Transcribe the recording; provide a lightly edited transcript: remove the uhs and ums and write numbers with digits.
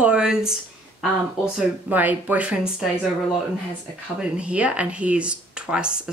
Clothes. Also, my boyfriend stays over a lot and has a cupboard in here, and he's twice as